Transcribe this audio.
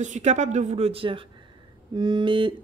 Je suis capable de vous le dire. Mais